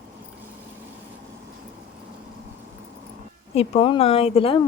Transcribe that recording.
இப்போது நான் இதில்